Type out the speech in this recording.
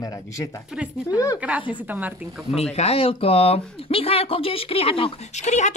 Radi, že tak? Presne tak. Krásne si to, Martinko, povedal. Michaelko! Michaelko, kde je škriatok? Škriatok!